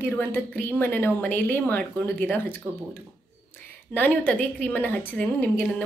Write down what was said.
ಇರುವಂಥ ಕ್ರೀಮನ್ನು ನಾವು ಮನೆಯಲ್ಲೇ ಮಾಡಿಕೊಂಡು ದಿನ ಹಚ್ಕೋಬೋದು. ನಾನಿವತ್ತು ಅದೇ ಕ್ರೀಮನ್ನು ಹಚ್ಚಿದ್ದೇನೆ. ನಿಮಗೆ ನನ್ನ.